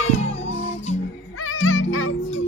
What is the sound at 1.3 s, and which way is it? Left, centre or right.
Music, left.